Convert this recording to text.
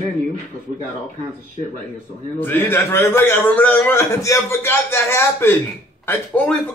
Menu, because we got all kinds of shit right here. So handle that. See, that's right. I remember that one. See, I forgot that happened. I totally forgot.